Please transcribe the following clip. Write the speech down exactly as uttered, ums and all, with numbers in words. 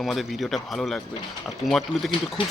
তোমাদের ভিডিওটা ভালো লাগবে। আর কুমারটুলিতে কিন্তু খুব।